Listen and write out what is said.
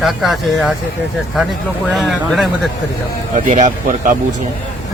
ટાંકા છે, આ છે, તે છે, સ્થાનિક લોકોએ ઘણી મદદ કરી છે. અત્યારે આગ પર કાબુ છે?